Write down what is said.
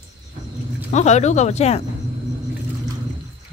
Nó khỏi đu cái chứ.